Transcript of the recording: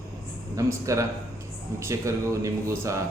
ನಮಸ್ಕಾರ ವೀಕ್ಷಕರಿಗೂ ನಿಮಗೂ ಸಹ.